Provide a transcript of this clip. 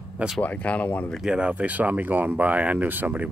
That's why I kind of wanted to get out. They saw me going by. I knew somebody